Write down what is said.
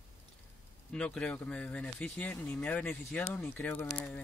No creo que me beneficie, ni me ha beneficiado, ni creo que me